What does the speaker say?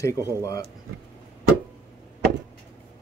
Take a whole lot.